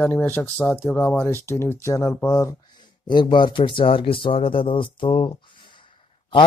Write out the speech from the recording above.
निवेशक साथियों का हमारे ST news channel पर एक बार फिर से हार्दिक स्वागत है दोस्तों।